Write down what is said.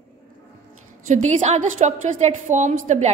So these are the structures that forms the bladder.